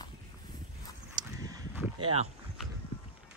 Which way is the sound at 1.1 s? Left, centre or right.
Centre.